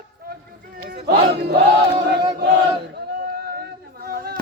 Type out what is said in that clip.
আল্লাহু আকবার।